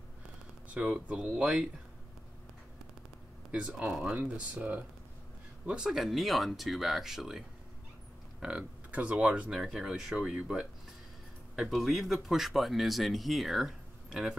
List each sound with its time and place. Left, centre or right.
0.7 s speech: centre
3.5 s speech: centre
5.7 s speech: centre
9.5 s speech: centre